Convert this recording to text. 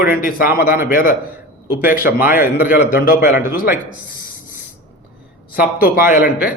ఏంటి? సామధాన భేద ఉపేక్ష మాయ ఇంద్రజాల దండోపాయాలు అంటే చూసి లైక్ సప్తోపాయాలంటే.